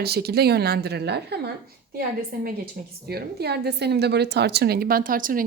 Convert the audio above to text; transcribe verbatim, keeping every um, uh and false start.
Şekilde yönlendirirler. Hemen diğer desenime geçmek istiyorum. Diğer desenim de böyle tarçın rengi. Ben tarçın rengi